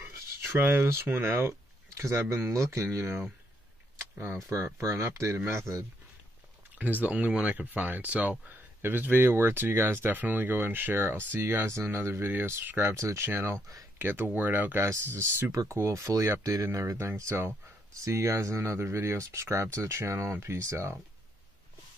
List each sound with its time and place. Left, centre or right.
0.6 s speech: right
0.8 s speech: right
2.4 s speech: right
4.5 s speech: right
6.8 s speech: right
9.1 s speech: right
13.3 s speech: right
14.8 s speech: right
15.5 s speech: right
15.8 s speech: right
17.0 s speech: right
18.0 s speech: right